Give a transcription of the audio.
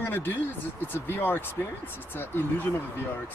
I'm going to do is it's a VR experience. It's an illusion of a VR experience.